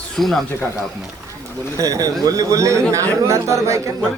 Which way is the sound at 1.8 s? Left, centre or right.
Right.